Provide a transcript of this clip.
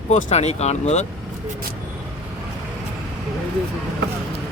പോസ്റ്റാണ് ഈ കാണുന്നത്.